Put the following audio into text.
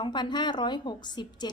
2567